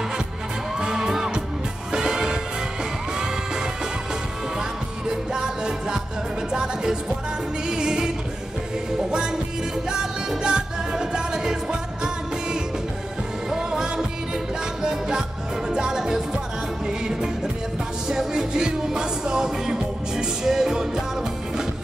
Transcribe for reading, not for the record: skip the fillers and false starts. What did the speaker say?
I need a dollar, dollar, a dollar is what I need. Oh, I need a dollar, dollar, a dollar is what I need. Oh, I need a dollar, dollar, a dollar is what I need. And if I share with you my story, won't you share your dollar with me?